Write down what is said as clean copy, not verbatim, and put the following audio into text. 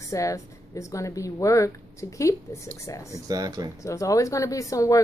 Success, it's going to be work to keep the success. Exactly. So it's always going to be some work.